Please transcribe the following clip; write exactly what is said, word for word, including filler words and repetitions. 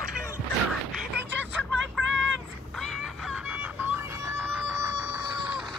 They just took my friends! We're coming for you!